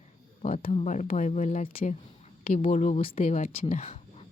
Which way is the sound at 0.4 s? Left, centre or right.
Left.